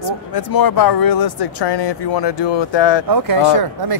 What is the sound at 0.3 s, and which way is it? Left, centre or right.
Speech, left.